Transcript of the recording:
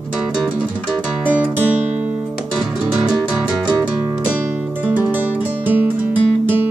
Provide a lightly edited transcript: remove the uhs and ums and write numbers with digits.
(no speech)